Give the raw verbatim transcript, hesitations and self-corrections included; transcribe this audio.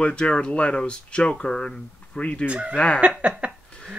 Jared Leto's Joker and redo that.